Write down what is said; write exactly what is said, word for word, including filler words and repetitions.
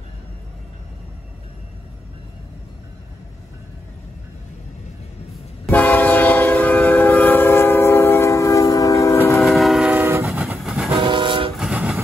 (no speech)